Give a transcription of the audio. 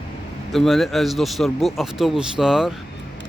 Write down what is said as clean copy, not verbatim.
Deməli, əziz dostlar, bu avtobuslar.